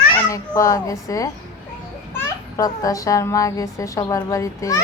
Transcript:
অনেক পাওয়া গেছে। প্রত্যাশার মা গেছে সবার বাড়িতে।